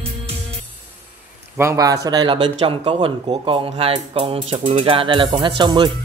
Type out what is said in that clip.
Vâng, và sau đây là bên trong cấu hình của hai con sạc pin Mega. Đây là con H60.